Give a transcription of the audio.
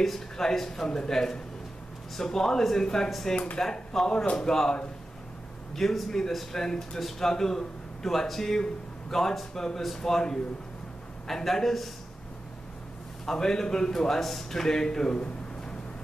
Raised Christ from the dead. So Paul is in fact saying that power of God gives me the strength to struggle to achieve God's purpose for you. And that is available to us today too.